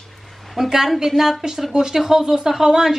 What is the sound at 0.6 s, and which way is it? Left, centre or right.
A woman's voice, centre.